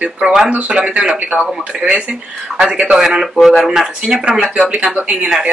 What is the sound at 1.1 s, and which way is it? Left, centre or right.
Speech, right.